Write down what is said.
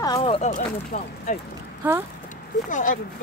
Oh, on the phone. Hey. Huh? We call on the